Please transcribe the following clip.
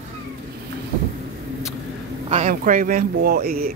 I am craving boiled egg.